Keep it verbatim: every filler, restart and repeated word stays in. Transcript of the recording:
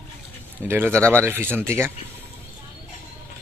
এটা হলো তারা বাড়ির পিছন থেকে।